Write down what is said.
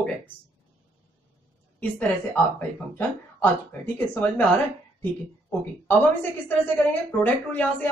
X। इस तरह से आपका ये फंक्शन आ चुका है, ठीक है, समझ में आ रहा है, ठीक है, ओके। अब हम इसे किस तरह से करेंगे, प्रोडक्ट रूल यहां से।